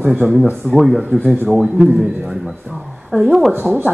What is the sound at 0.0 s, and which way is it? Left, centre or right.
Speech, right.